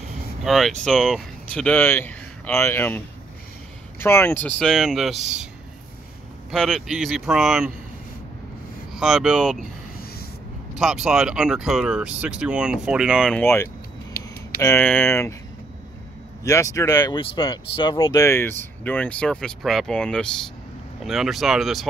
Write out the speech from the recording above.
All right, so today I am trying to sand this Pettit Easy Prime high build topside undercoater 6149 white. And yesterday we spent several days doing surface prep on this, on the underside of this